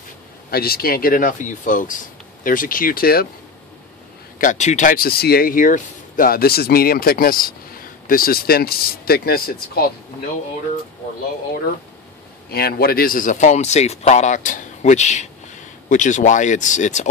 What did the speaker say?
I just can't get enough of you folks. There's a Q-tip. Got two types of CA here. This is medium thickness. This is thin thickness. It's called no odor or low odor. And what it is is a foam safe product, which is why it's